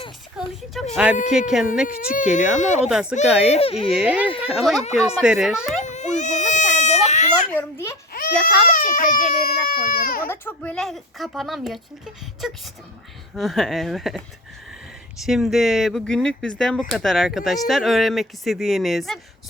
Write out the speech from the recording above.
Küçük olduğu için çok Aybüke kendine küçük geliyor ama odası gayet iyi. Ama Dolap almak gösterir. istiyorum ama hep uygunlu bir tane dolap bulamıyorum diye yatağımı çekmecelerine koyuyorum. O da çok böyle kapanamıyor çünkü çok üstüm var. Evet. Şimdi bugünlük bizden bu kadar arkadaşlar. Öğrenmek istediğiniz,